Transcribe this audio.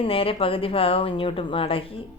നേരെ പകുതി ഭാഗം ഇങ്ങോട്ട് മടക്കി.